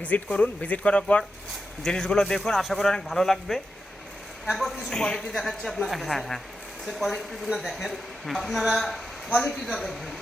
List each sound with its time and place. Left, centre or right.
0.0 s a man's voice: left; by 4.9 s centre
4.9 s a woman's voice: centre